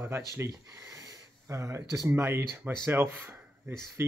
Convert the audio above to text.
I've actually just made myself this.